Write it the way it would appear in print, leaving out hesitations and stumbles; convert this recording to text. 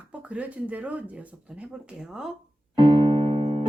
악보 그려진 대로 이제 여기서부터는 해볼게요.